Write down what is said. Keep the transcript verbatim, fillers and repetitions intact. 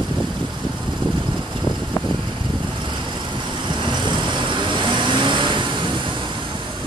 (no speech)